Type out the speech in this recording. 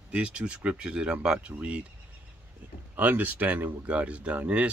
These two scriptures that I'm about to read, understanding what God has done. And it